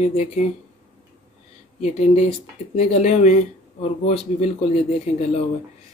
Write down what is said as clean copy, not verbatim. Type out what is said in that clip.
ये देखें, ये टिंडे इतने गले हुए हैं और गोश्त भी बिल्कुल ये देखें गला हुआ है।